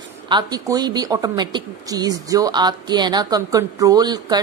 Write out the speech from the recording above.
आपकी कोई भी ऑटोमेटिक चीज़ जो आपके है ना कंट्रोल कर।